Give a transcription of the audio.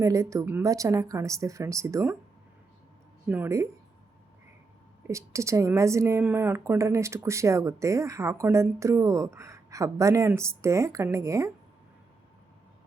ಮೇಲೆ ತುಂಬ ಚೆನ್ನಾಗಿ ಕಾಣಿಸುತ್ತೆ ಫ್ರೆಂಡ್ಸ್ ಇದು. ನೋಡಿ ಎಷ್ಟು ಚೆನ್ನಾಗಿ ಇಮ್ಯಾಜಿನೇ ಮಾಡ್ಕೊಂಡ್ರೆ ಎಷ್ಟು ಖುಷಿ ಆಗುತ್ತೆ. ಹಾಕೊಂಡಂತೂ ಹಬ್ಬನೇ ಅನಿಸುತ್ತೆ ಕಣ್ಣಿಗೆ.